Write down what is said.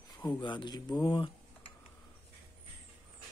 Folgado de boa.